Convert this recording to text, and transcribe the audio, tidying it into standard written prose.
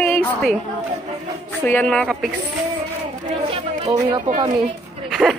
Hasty. So yan mga kapiks. Uwi na po kami.